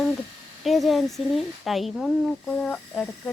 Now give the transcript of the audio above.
കിട്ടിയ ചാൻസിന് ടൈമൊന്നും നോക്കാതെ. ഇടയ്ക്ക്.